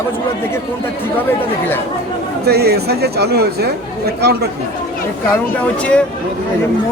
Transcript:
কাগজগুলো দেখে কোনটা ঠিক হবে এটা দেখে নেন। আচ্ছা, এই এসআই যে চালু হয়েছে, এর কারণটা কি? এর কারণটা হচ্ছে যে।